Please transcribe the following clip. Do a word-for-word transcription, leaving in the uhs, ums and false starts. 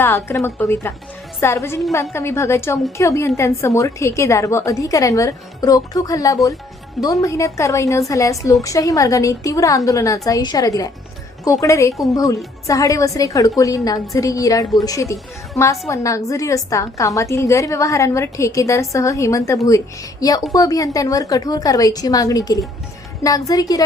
आक्रमक पवित्रा. सार्वजनिक बांधकाम विभागाच्या मुख्य अभियंत्यांसमोर ठेकेदार व अधिकाऱ्यांवर रोखठोक हल्लाबोल. दोन महिन्यात कारवाई न झाल्यास लोकशाही मार्गाने तीव्र आंदोलनाचा इशारा दिलाय. कोकणेरे कुंभवली, चहाडे वसरे खडकोली, नागझरी गिराड बोरशेती, मासवण नागझरी रस्ता कामातील गैरव्यवहारांवर ठेकेदारसह हेमंत भोईर या उपअभियंत्यांवर कठोर कारवाईची मागणी केली. नागझरी.